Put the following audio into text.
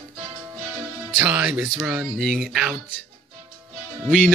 Time is running out. We